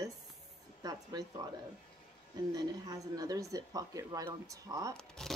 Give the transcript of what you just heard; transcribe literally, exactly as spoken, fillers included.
That's what I thought of. And then it has another zip pocket right on top.